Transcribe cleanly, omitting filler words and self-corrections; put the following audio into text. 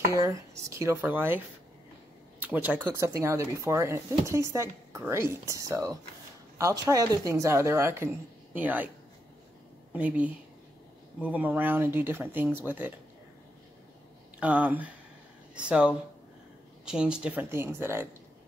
Here is Keto for Life, which I cooked something out of there before and it didn't taste that great. So I'll try other things out of there. I can, you know, like maybe move them around and do different things with it. So change different things that I